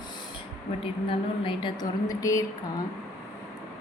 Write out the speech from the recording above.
But இருந்தாலும் லைட்டாக திறந்துட்டே இருக்கா.